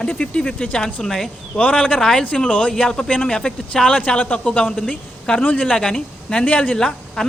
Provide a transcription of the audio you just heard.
అంటే 50-50 ఛాన్స్ ఉన్నాయి. ఓవరాల్గా రాయలసీమలో ఈ అల్పపీడనం ఎఫెక్ట్ చాలా చాలా తక్కువగా ఉంటుంది. కర్నూలు జిల్లా కానీ, నంద్యాల జిల్లా,